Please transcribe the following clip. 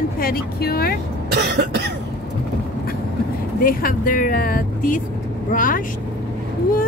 Pedicure. They have their teeth brushed. What?